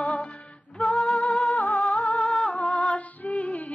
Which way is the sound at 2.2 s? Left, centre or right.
Centre.